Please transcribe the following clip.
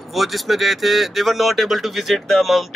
वो जिसमें गए थे, they were not able to visit the mountain.